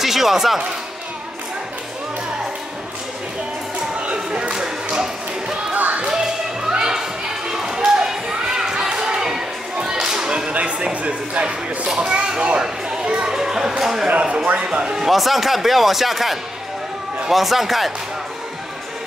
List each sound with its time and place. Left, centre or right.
0.0 s speech: centre
4.0 s a sound: right
5.7 s music: right
5.9 s a sound: right
10.5 s speech: right
12.3 s children playing: right
14.0 s speech: right
15.0 s speech: centre